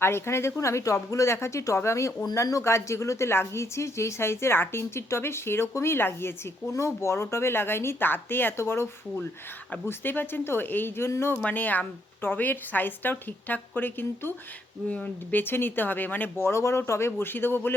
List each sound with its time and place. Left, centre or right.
0.0 s a woman's voice: left
11.4 s speech: left
14.8 s speech: left
16.5 s a woman's voice: left